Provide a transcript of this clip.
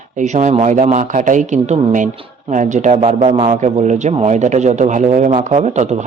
এই সময় ময়দা মাখাটাই কিন্তু মেন, যেটা বারবার মা আমাকে বললো যে ময়দাটা যত ভালোভাবে মাখা হবে তত।